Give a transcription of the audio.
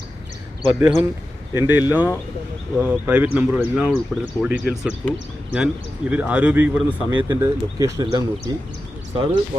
അപ്പോൾ അദ്ദേഹം എന്റെ എല്ലാ പ്രൈവറ്റ് നമ്പറുകളെല്ലാം ഉൾപ്പെടുന്ന കോൾ ഡീറ്റെയിൽസ് എടുത്തു. ഞാൻ ഇവർ ആരോപിക്കപ്പെടുന്ന സമയത്തിന്റെ ലൊക്കേഷൻ എല്ലാം നോക്കി. സാറ്.